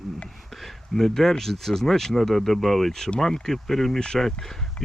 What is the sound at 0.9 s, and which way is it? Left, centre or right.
Speech, centre.